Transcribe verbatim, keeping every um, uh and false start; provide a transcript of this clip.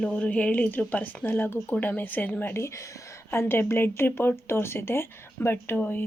ಕೆಲವರು ಹೇಳಿದರು ಪರ್ಸ್ನಲಾಗೂ ಕೂಡ ಮೆಸೇಜ್ ಮಾಡಿ, ಅಂದರೆ ಬ್ಲಡ್ ರಿಪೋರ್ಟ್ ತೋರಿಸಿದೆ, ಬಟ್ಟು.